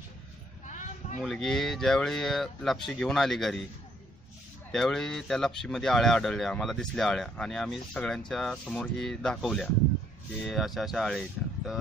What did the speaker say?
मुलगी ज्यावेळी लापशी घेऊन आली घरी, त्यावेळी त्या लापशीमध्ये आळ्या आढळल्या, आम्हाला दिसल्या आळ्या आणि आम्ही सगळ्यांच्या समोर ही दाखवल्या की अशा अशा आळ्या आहेत. तर.